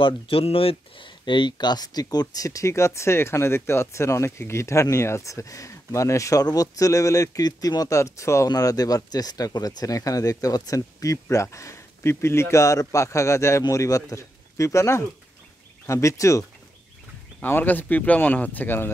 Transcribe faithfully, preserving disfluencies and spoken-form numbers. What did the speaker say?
জন্যই এই কাজটি করছি, ঠিক আছে। এখানে দেখতে পাচ্ছেন অনেকে গিটার নিয়ে আছে, মানে সর্বোচ্চ লেভেলের কৃত্রিমতার ছোঁয়া ওনারা দেবার চেষ্টা করেছেন। এখানে দেখতে পাচ্ছেন পিঁপড়া, পিপিলিকার পাখা গাজায় মরিবাত্তর। পিঁপড়া না, হ্যাঁ বিচ্ছু, আমার কাছে পিঁপড়া মনে হচ্ছে কেন।